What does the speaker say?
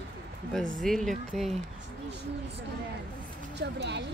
Bazilikai.